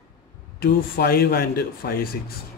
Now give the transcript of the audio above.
2 5 and 5 6.